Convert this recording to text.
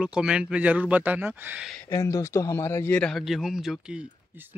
लोग कमेंट में ज़रूर बताना। एंड दोस्तों हमारा ये रहा गेहूँ जो कि इसमें।